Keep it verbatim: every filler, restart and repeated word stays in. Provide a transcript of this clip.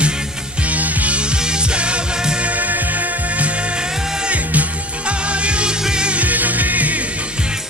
Tell me, are you feeling me?